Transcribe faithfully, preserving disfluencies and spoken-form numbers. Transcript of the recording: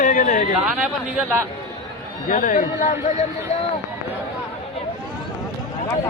लहान आहे पण निघाला. गेले.